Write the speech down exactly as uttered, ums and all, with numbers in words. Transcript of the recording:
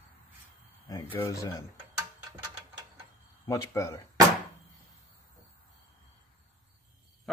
And it goes in. Much better.